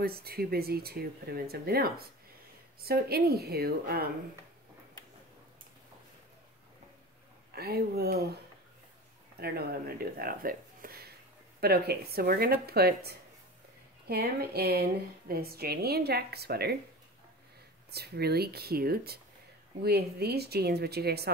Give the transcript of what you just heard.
Was too busy to put him in something else. So anywho, I don't know what I'm going to do with that outfit. But okay, so we're going to put him in this Janie and Jack sweater. It's really cute. With these jeans, which you guys saw.